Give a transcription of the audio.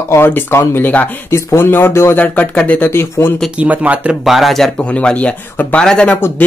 और डिस्काउंट मिलेगा। तो इस फोन में और 2000 कट कर देता है तो ये फोन की कीमत मात्र 12,000 पे होने वाली है। और 12,000 में आपको